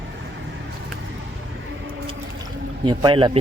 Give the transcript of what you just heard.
ये पहला.